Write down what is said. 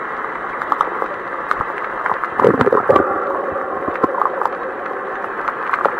(no speech)